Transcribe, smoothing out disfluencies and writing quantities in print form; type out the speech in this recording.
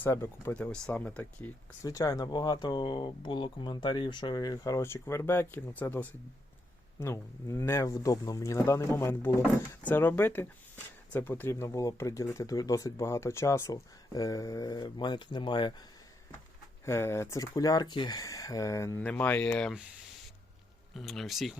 Себе купити ось саме такі. Звичайно, багато було коментарів, що хороші квербеки, ну це досить, ну, невдобно мені на даний момент було це робити. Це потрібно було приділити досить багато часу. У мене тут немає циркулярки, немає всіх.